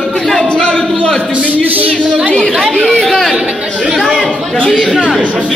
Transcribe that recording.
Кто правит властью, министр или Тихо, Игорь! Тихо!